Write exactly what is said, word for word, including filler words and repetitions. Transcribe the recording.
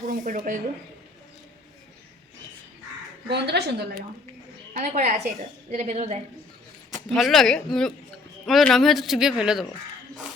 পুরো মুখে ঢোকাই দিল। গন্ধটা সুন্দর লাগে আমার। অনেক করে আছে এটা, যেটা ভেতরে দেয়। ভালো লাগে, আমি হয়তো চিবিয়ে ফেলে দেবো।